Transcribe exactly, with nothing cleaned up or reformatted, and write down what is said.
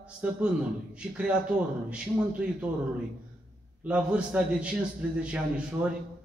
Stăpânului și Creatorului și Mântuitorului la vârsta de cincisprezece anișori.